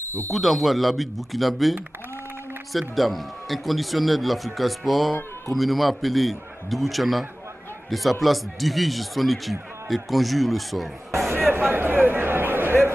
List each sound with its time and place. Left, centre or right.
0.3 s speech: centre
11.2 s speech: right